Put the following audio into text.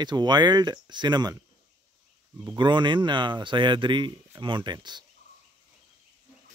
It's wild cinnamon grown in Sahyadri mountains.